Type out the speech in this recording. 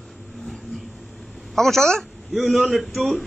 How much are they? You know, two.